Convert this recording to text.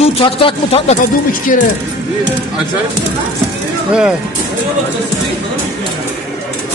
Tak tak mı tak tak iki kere. Acayip. He.